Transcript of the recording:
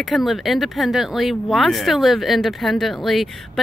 Can live independently, wants to live independently, but